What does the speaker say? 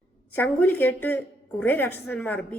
ശങ്കൊലി കേട്ട് കുറെ രാക്ഷസന്മാർ.